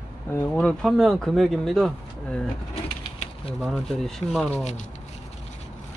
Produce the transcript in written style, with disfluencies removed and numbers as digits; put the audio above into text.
오늘 판매한 금액입니다. 10,000원짜리 10만원.